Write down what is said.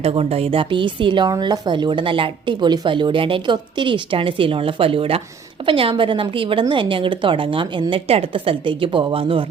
കൊണ്ടുപോയത്. അപ്പോൾ ഈ സിലോണിലെ ഫലൂഡ നല്ല അടിപൊളി ഫലൂഡയാണ്. എനിക്ക് ഒത്തിരി ഇഷ്ടമാണ് സിലോണിലെ ഫലൂഡ. അപ്പോൾ ഞാൻ പറഞ്ഞു നമുക്ക് ഇവിടെ നിന്ന് തന്നെ അങ്ങോട്ട് തുടങ്ങാം, എന്നിട്ട് അടുത്ത സ്ഥലത്തേക്ക് പോകാമെന്ന് പറഞ്ഞു.